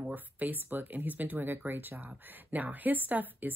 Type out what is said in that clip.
or Facebook, and he's been doing a great job. Now, his stuff is